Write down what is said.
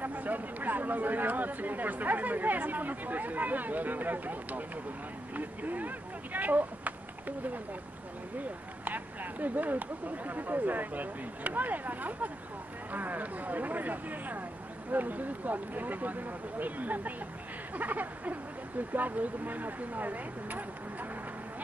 Siamo qui sul lago di Cavazzo con questo clima che fa schifo. Oh, dove devo andare? Via. Sì, bene, posso che ci io. Ci voleva, no? Un po' di fuoco. Non ti diciamo, non so bene. Che cavolo, io domani mattina alle 7:30.